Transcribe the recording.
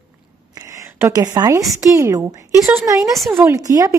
Το κεφάλι σκύλου ίσως να είναι συμβολική.